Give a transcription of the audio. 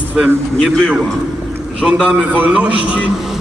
Nie była. Żądamy wolności.